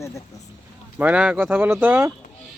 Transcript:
ময়না, কথা বলো তো।